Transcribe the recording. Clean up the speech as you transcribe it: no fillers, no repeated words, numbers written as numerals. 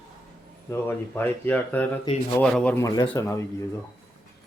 જો હજી ભાઈ તૈયાર થયા નથી ને હવાર હવારમાં લેસન આવી ગયું. જો.